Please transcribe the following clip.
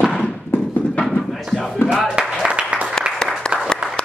Nice job. You got it.